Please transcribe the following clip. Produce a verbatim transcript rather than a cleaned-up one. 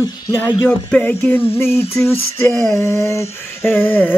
Now you're begging me to stay.